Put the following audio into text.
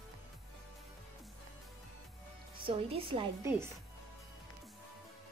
So it is like this.